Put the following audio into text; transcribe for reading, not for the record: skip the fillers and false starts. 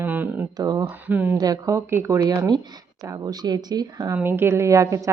তো দেখো কী করি আমি, চা বসিয়েছি। আমি গেলে আগে চা।